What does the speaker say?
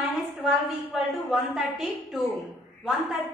Minus 12 equal to 132. 130.